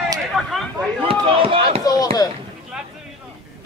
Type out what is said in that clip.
Ansage.